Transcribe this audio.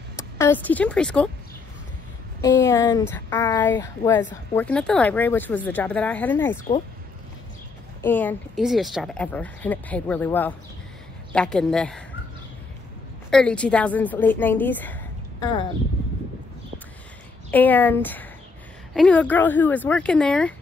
I was teaching preschool and I was working at the library, which was the job that I had in high school, and easiest job ever. And it paid really well back in the early 2000s, late 90s. And I knew a girl who was working there.